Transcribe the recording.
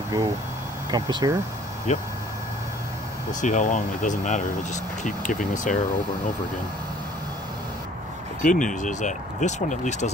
GoCompass error? Yep. We'll see how long. It doesn't matter. It'll just keep giving this error over and over again. The good news is that this one at least doesn't